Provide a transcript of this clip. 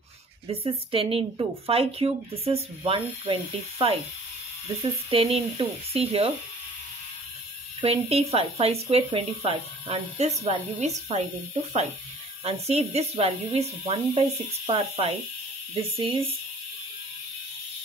This is 10 into 5 cube. This is 125. This is 10 into, see here, 25, 5 square 25, and this value is 5 into 5. And see, this value is 1 by 6 power 5. This is